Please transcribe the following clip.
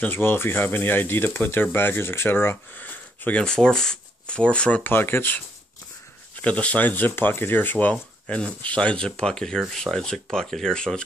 As well, if you have any ID to put there, badges, etc. So again, four front pockets. It's got the side zip pocket here as well, and side zip pocket here, side zip pocket here. So it's